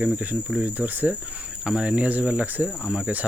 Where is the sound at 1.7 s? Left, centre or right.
Right.